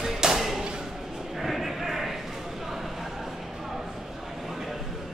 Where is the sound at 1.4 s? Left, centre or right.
Centre.